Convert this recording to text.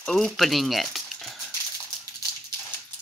Opening it.